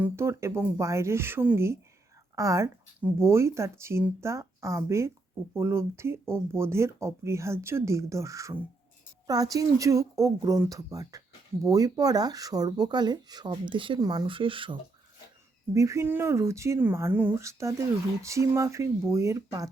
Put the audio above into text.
অন্তর এবং বাইরের সঙ্গী, আর বই তার চিন্তা, আবেগ, উপলব্ধি ও বোধের অপরিহার্য দিগদর্শন। প্রাচীন যুগ ও গ্রন্থপাঠ। বই পড়া সর্বকালে সব দেশের মানুষের শখ। বিভিন্ন রুচির মানুষ তাদের রুচিমাফিক বইয়ের পাতা।